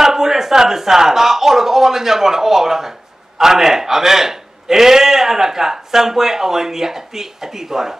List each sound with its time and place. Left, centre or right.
0.0 s a man's voice: centre